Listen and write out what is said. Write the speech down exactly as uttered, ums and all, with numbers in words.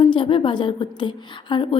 যাবে বাজার করতে। আর।